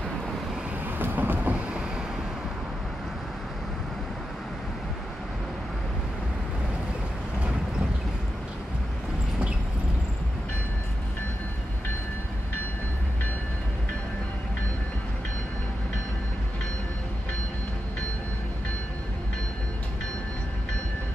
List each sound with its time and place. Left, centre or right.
0.8 s vehicle: right